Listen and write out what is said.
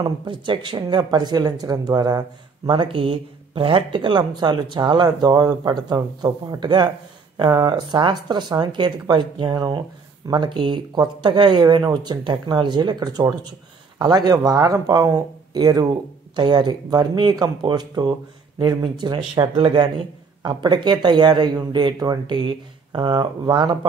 మనం ప్రత్యక్షంగా పరిశీలించడం ద్వారా మనకి ప్రాక్టికల్ అంశాలు చాలా దోహదపడటంతో పాటుగా శాస్త్ర సాంకేతిక పరిజ్ఞానం మనకి కొత్తగా ఏవైనా వచ్చిన టెక్నాలజీలు ఇక్కడ చూడొచ్చు. అలాగే వానపాము ఎరువు తయారీ, వర్మీ కంపోస్టు నిర్మించిన షెడ్లు కానీ, అప్పటికే తయారై ఉండేటువంటి వానపాము.